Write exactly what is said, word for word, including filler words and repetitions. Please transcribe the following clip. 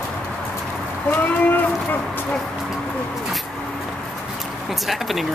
What's happening?